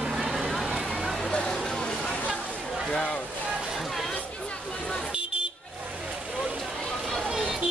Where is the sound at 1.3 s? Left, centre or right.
Centre.